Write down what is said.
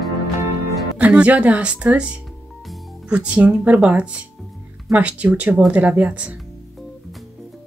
În ziua de astăzi, puțini bărbați mai știu ce vor de la viață.